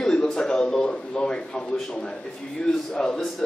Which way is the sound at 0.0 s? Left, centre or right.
Centre.